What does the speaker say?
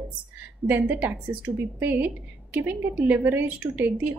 than the taxes to be paid, giving it leverage to take the